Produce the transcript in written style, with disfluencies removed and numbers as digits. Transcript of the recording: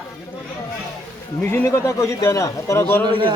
মেশিনের কথা কইছি দেয় না, তারা গরমে গেছে।